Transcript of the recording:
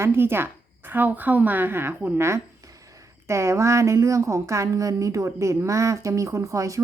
ที่จะเข้ามาหาคุณนะ แต่ว่าในเรื่องของการเงินนี่โดดเด่นมาก จะมีคนคอยช่วย